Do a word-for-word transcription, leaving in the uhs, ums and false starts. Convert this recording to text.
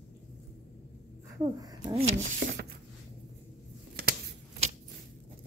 Whew, all right.